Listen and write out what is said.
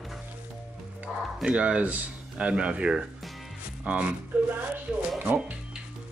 Hey guys, AdMav here. Garage door. Oh.